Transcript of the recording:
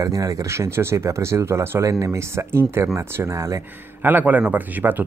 Cardinale Crescenzio Sepe ha presieduto la solenne messa internazionale, alla quale hanno partecipato